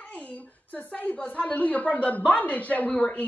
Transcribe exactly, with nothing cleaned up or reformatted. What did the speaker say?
Came to save us, hallelujah, from the bondage that we were in.